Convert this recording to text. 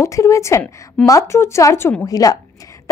মধ্যে রয়েছেন মাত্র 4 জন মহিলা।